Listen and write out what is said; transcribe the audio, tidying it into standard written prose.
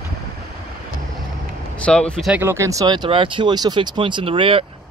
So if we take a look inside, there are two ISOFIX points in the rear.